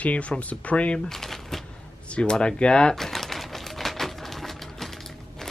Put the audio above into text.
From Supreme. See what I got.